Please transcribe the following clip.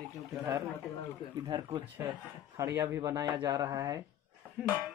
इधर कुछ हड़िया भी बनाया जा रहा है।